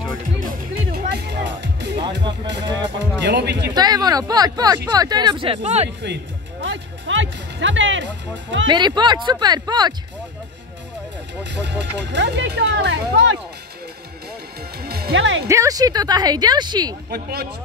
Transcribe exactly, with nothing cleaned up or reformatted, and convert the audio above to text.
Klidu, klidu, Mělo by ti To je ono, pojď, pojď, pojď, to je dobře, pojď. Pojď, pojď, zaber. Miri, pojď, super, pojď. Rozjeď to ale, pojď. Dělej. Delší to tahej, delší. Pojď, pojď.